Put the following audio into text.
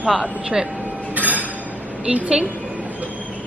Part of the trip, eating.